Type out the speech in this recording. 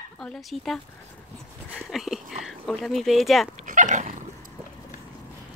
Hola, Osita. Hola, mi bella.